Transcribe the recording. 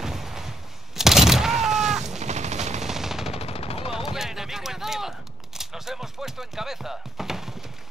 UAV enemigo encima. Nos hemos puesto en cabeza.